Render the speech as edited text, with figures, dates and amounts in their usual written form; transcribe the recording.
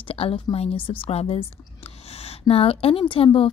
To all of my new subscribers. Now, Annie Mthembu.